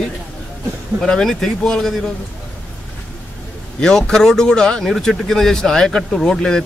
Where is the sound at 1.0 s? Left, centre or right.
Centre.